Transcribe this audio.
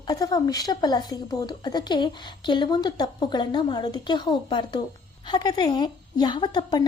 ಅಥವಾ ಮಿಶ್ರ ಫಲ ಸಿಗಬಹುದು. ಅದಕ್ಕೆ ಕೆಲವೊಂದು ತಪ್ಪುಗಳನ್ನು ಮಾಡೋದಕ್ಕೆ ಹೋಗಬಾರ್ದು. ಹಾಗಾದರೆ ಯಾವ ತಪ್ಪನ್ನು